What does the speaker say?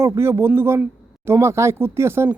মোর প্রিয় বন্ধুগণ, তোমরা কায় করতে আছেন?